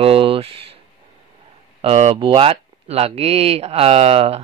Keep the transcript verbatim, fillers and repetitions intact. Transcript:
Terus eh, buat lagi eh,